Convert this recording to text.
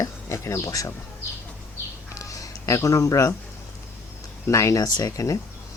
এখানে বসাবো। এখন আমরা 9 আছে এখানে।